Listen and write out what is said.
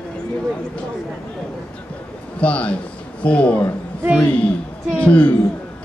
5, 4, 3, 2.